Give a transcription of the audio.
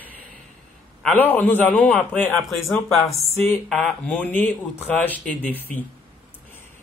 Alors, nous allons à présent passer à monnaie, outrage et défi.